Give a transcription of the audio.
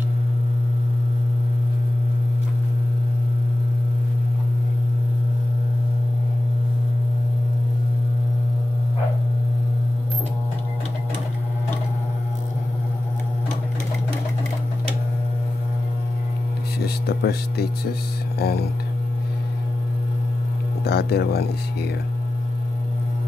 This is the first stitches and the other one is here.